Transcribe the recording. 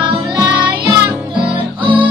Kaulah yang.